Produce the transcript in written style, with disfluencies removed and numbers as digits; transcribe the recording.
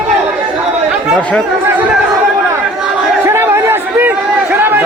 দর্শক, সেনাবাহিনী আসবি, সেনাবাহিনী।